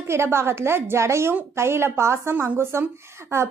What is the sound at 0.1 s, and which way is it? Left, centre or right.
A woman's voice, right.